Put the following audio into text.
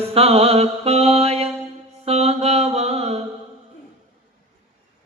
काय सांगावा.